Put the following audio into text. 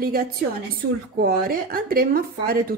Applicazione sul cuore andremo a fare tutto.